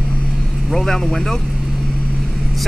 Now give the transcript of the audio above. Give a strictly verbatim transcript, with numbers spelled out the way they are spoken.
Roll down the window.